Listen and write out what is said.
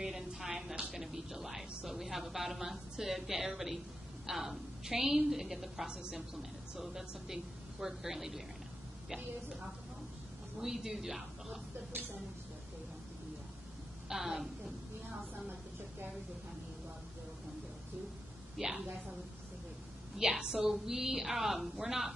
In time, that's going to be July. So we have about a month to get everybody trained and get the process implemented. So that's something we're currently doing right now. Yeah. Do you guys do alcohol as well? We do alcohol. What's the percentage that they have to be at? Like, 'cause you know how some, like the truck drivers, they can't be above 0.02? Yeah. Do you guys have a specific? Yeah, so we're not